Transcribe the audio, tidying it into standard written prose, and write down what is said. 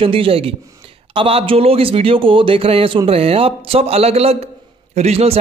दी जाएगी। अब आप जो लोग इस वीडियो को देख रहे हैं, सुन रहे हैं, आप सब अलग अलग रीजनल।